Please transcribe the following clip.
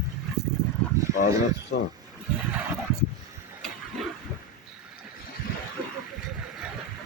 Ağzına tutsana.